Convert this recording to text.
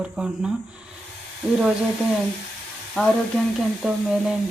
కోరుకుంటున్నాం. ఈరోజైతే ఆరోగ్యానికి ఎంతో మేలైంది.